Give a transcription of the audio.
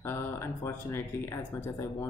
Unfortunately, as much as I want.